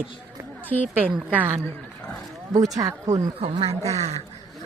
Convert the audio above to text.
ที่เป็นการ บูชาคุณของมารดา